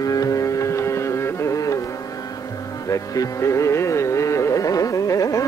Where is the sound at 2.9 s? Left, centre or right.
Left.